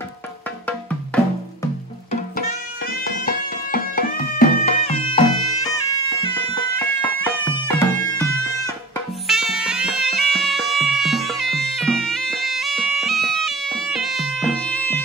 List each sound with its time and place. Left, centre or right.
0.7 s music: centre
2.0 s music: left; by 15.0 s centre